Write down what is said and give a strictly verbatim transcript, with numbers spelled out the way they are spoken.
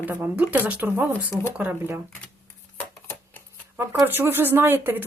Вам. Будьте за штурвалом свого корабля. Вам кажуть, що ви вже знаєте, від